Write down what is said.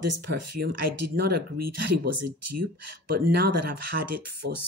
This perfume, I did not agree that it was a dupe, but now that I've had it for